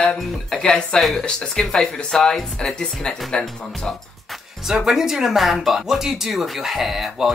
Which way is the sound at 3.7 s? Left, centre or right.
Centre.